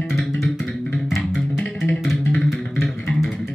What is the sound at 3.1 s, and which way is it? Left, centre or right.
Bass guitar, centre.